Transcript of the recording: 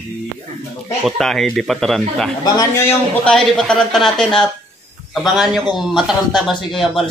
Putahe di Pataranta. Abangan nyo yung putahe di Pataranta natin at abangan nyo kung mataranta ba si Kuya Bal.